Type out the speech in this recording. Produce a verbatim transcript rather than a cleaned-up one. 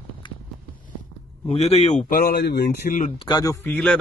मुझे तो ये ऊपर वाला जो विंडशील्ड का जो फील है।